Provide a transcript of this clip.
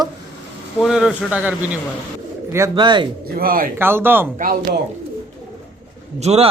1500 টাকার বিনিময়ে। রিয়াদ ভাই। জি ভাই। কালদম। কালদম। জোড়া।